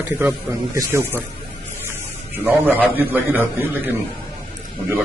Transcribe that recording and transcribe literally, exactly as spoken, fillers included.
ठीकरा किसके ऊपर? चुनाव में हार जीत लगी रहती है, लेकिन मुझे।